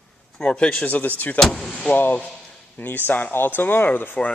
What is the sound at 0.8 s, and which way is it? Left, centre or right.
Speech, left.